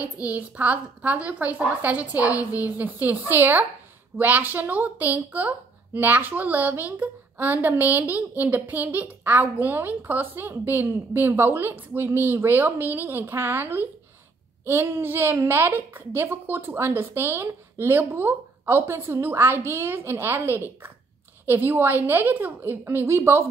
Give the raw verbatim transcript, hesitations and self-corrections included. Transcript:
Is pos- positive traits of a Sagittarius is sincere, rational thinker, natural loving, undemanding, independent, outgoing person, ben- benevolent, which means real meaning and kindly, enigmatic, difficult to understand, liberal, open to new ideas, and athletic. If you are a negative, I mean, we both